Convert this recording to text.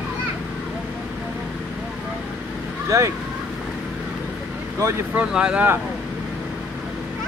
Jake, go in your front like that.